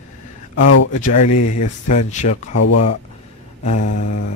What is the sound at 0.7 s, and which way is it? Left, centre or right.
Speech, left.